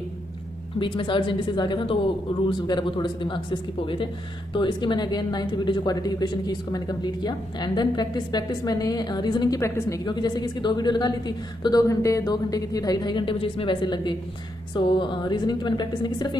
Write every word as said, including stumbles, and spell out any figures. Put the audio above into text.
बीच में surge indices आ गया था तो रूल्स वगैरह वो थोड़े से दिमाग से स्किप हो गए थे। तो इसकी मैंने again ninth video जो क्वाड्रेटिक इक्वेशन की इसको मैंने कंप्लीट किया। And then practice practice मैंने रीजनिंग की प्रैक्टिस नहीं की, क्योंकि जैसे कि इसकी दो वीडियो लगा ली थी तो दो घंटे दो घंटे की थी, ढाई ढाई घंटे मुझे इसमें वैसे लग गए। सो रीजनिंग की मैंने प्रैक्टिस नहीं की, सिर्फ।